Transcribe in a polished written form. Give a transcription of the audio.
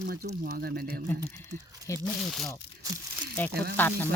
มาจุ้มหัวกันเหมือนเดิมค่ะ เห็ดไม่อึดหรอก แต่คนตัดนะ